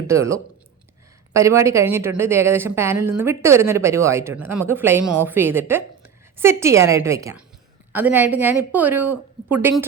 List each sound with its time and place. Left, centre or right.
0.1 s a woman's voice: centre